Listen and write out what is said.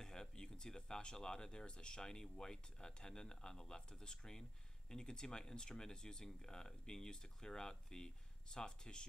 Hip. You can see the fascia lata there is a shiny white tendon on the left of the screen, and you can see my instrument is being used to clear out the soft tissue.